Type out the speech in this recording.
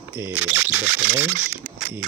Aquí los tenéis. Y